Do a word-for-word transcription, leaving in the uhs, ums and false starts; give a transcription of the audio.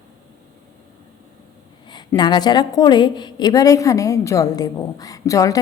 নাড়াচাড়া করে এবার এখানে জল দেব। জলটা।